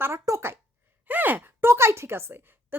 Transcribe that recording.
তারা টোকাই। হ্যাঁ, টোকাই ঠিক আছে। তো।